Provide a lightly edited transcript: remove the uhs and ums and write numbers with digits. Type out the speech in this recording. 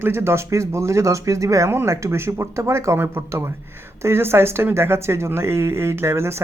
যে 10 পিস বললে যে 10 পিস দিবে এমন না, একটু বেশি পড়তে পারে, কমে পড়তে পারে। তো এই যে সাইজটা আমি দেখাচ্ছি, এই জন্য এই লেভেলের।